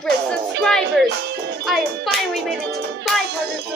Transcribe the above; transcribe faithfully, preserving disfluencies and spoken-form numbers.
Subscribers! I have finally made it to five hundred.